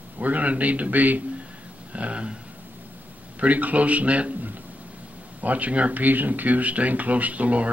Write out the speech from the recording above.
We're going to need to be pretty close-knit and watching our P's and Q's, staying close to the Lord.